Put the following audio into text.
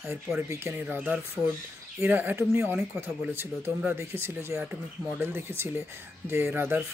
এরপরে বিজ্ঞানী রাদারফোর্ড, এরা অ্যাটম নিয়ে অনেক কথা বলেছিল। তোমরা দেখেছিলে যে অ্যাটমিক মডেল দেখেছিলে যে।